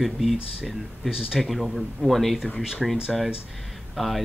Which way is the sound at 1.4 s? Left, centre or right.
Centre.